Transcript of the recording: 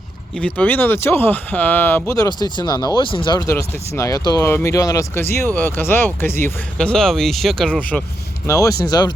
І відповідно до цього буде рости ціна. На осінь завжди росте ціна. Я то мільйон разів казав і ще кажу, що на осінь завжди.